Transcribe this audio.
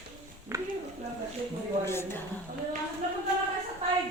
Hindi yung plastic, maliwanag na. Napunta na tayo sa Thai.